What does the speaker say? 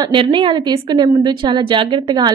నిర్ణయాలు తీసుకునే ముందు చాలా జాగ్రత్తగా